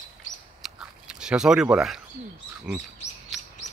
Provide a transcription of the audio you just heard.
새소리 보라. 응.